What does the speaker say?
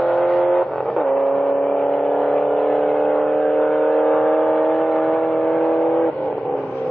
(no speech)